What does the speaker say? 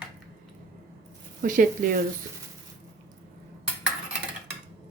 Poşetliyoruz.